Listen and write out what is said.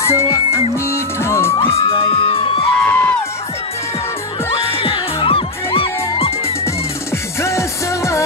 गोसोआ आंनिथ' फिस्लायो। गोसोआ।